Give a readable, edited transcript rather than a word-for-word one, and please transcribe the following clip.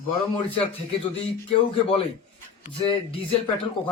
বড় মরিচার থেকে যদি কেউ কে বলে যে ডিজেল পেট্রোল।